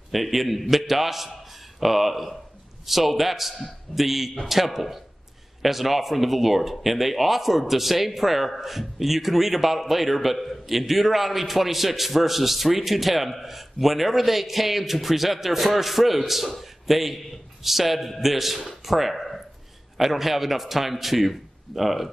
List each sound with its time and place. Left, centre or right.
0.1 s a man's voice: centre